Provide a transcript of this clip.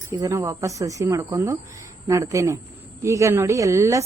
ಇದನ್ನು ವಾಪಸ್ ಸಸಿ ಮಾಡ್ಕೊಂಡು ನಡ್ತೇನೆ. ಈಗ ನೋಡಿ, ಎಲ್ಲ.